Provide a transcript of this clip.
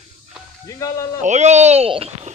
झींगा लाला। ओयो।